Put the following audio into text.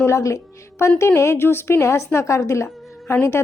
लागले, पण तिने ज्यूस पिण्यास नकार दिला आणि त्या.